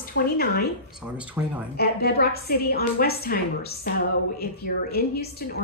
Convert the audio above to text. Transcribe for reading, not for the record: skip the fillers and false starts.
29th. It's August 29th. At Bedrock City on Westheimer. So if you're in Houston or